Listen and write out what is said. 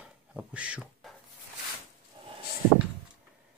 Опущу.